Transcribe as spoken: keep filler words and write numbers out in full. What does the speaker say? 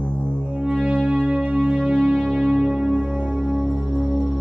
(no speech)